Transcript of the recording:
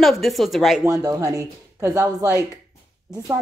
Know if this was the right one though, honey, because I was like, this on.